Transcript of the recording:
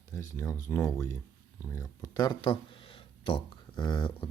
Те зняв з нової. Моя потерта. Так,